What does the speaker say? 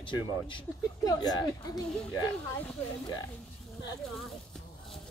Too much. Yeah. I think it's too high for him. Yeah.